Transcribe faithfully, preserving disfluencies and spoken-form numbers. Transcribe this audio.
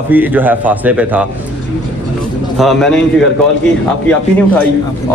काफ़ी जो है फासले पे था। हाँ, मैंने इनके घर कॉल की, आपकी आप ही नहीं उठाई।